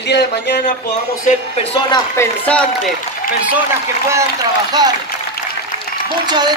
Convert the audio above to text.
El día de mañana podamos ser personas pensantes, personas que puedan trabajar. Muchas de